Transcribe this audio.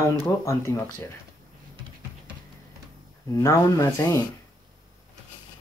नाउनको अन्तिम अक्षर। नाउनमा चाहिँ।